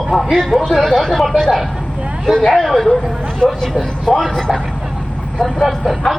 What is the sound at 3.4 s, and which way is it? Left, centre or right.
A man's voice, left.